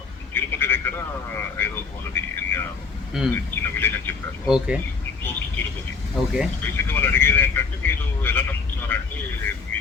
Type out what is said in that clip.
తిరుపతి దగ్గర ఏదో వాళ్ళది చిన్న విలేజ్ అని చెప్పారు. Close to Tirupati. Basic వాళ్ళు అడిగేది ఏంటంటే, మీరు ఎలా నమ్ముతున్నారంటే.